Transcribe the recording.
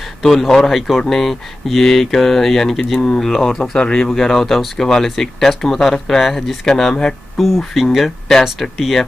तो Lahore high court ने ये एक यानी कि जिन औरतों के साथ रेप वगैरह होता है उसके हवाले से एक टेस्ट मुतारफ़ कराया है जिसका नाम है to finger test, TF।